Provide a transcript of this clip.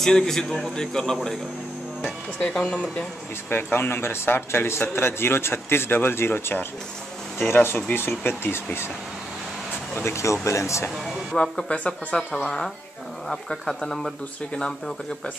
किसी न किसी दो को तो एक करना पड़ेगा। इसका अकाउंट नंबर क्या है? इसका अकाउंट नंबर है 604017036004, 1320 रुपये 30 पैसा। वो देखिए वो बैलेंस है। तो आपका पैसा फंसा था वहाँ, आपका खाता नंबर दूसरे के नाम पे होकर के पैसा।